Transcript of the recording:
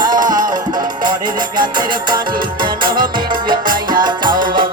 পরের গাছের পানি কেন মিটমিটাইয়া চাও বাবা।